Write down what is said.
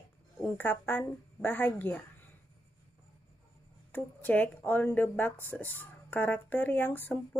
Ungkapan bahagia. To check all the boxes. Karakter yang sempurna.